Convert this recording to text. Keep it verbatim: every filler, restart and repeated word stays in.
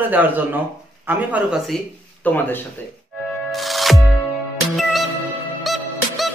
দেওয়ার জন্য আমি ফারুক আছি তোমাদের সাথে।